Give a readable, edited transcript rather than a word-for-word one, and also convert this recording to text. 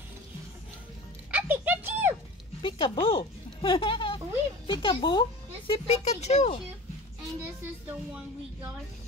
A Pikachu! Peekaboo. Peekaboo? Si Pikachu. And this is the one we got.